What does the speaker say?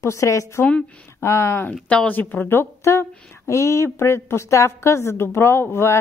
Посредством този продукт и предпоставка за добро.